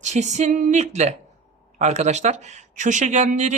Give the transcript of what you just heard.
Kesinlikle arkadaşlar köşegenleri.